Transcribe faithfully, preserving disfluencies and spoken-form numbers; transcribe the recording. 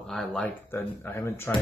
I like the, I haven't tried.